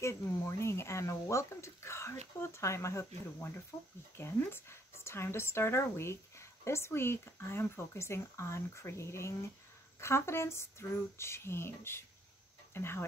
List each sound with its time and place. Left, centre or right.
0.0 s speech: left
3.7 s speech: centre
4.2 s speech: left